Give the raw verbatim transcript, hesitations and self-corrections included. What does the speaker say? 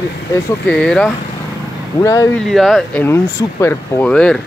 Eso que era una debilidad en un superpoder.